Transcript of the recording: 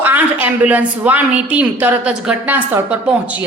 8 ambulance વાનની team તરત જ ઘટના સ્થળ પર પહોંચી.